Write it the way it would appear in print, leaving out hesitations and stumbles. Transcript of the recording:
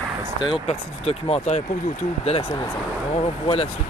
C'était une autre partie du documentaire pour YouTube d'Alexandre Lessard. On va voir la suite.